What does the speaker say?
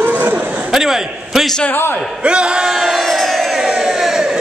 Anyway, please say hi. Hey!